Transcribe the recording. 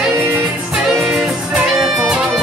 Stay, stay, stay for.